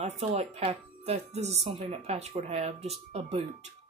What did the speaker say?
I feel like that this is something that Patrick would have, just a boot.